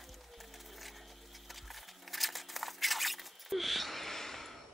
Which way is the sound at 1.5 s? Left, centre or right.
Centre.